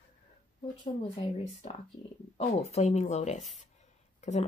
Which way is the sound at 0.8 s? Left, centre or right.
Left.